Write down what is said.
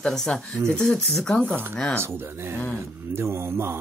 たらさ、絶対それ続かんからね。そうだよね。でもまあ。